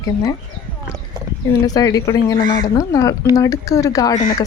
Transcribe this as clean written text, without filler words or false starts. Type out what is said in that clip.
ഇതിന്റെ സൈഡിൽ കൂടെ ഇങ്ങനെ നടന്ന് നടുക്ക് ഒരു ഗാർഡനൊക്കെ.